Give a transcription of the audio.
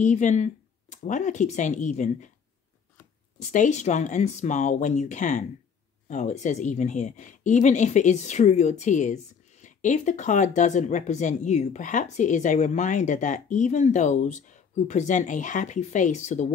Even, why do I keep saying even? Stay strong and smile when you can. Oh, it says even here. Even if it is through your tears. If the card doesn't represent you, perhaps it is a reminder that even those who present a happy face to the